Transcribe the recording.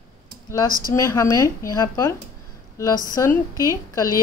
Last में हमें यहाँ पर लहसुन की कलियाँ।